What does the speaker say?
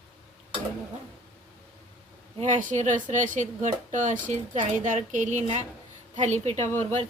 हे बघा, हे अशी रसरशीत घट्ट अशी जाळीदार केली ना थालीपीठाबरोबर.